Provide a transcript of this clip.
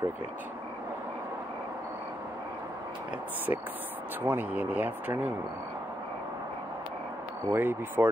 Cricket at 6:20 in the afternoon, way before